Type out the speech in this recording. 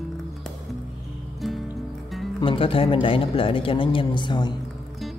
Mình có thể mình đậy nắp lại để cho nó nhanh sôi.